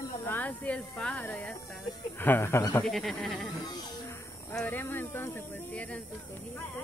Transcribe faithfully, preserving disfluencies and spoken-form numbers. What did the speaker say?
Ah, sí, el pájaro ya está. Veremos entonces, pues cierren sus ojitos.